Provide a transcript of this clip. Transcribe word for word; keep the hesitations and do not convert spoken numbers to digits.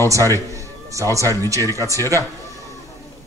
საოცარი, საოცარი ნიჭიერი კაცია და.